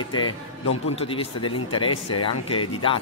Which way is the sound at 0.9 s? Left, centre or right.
Centre.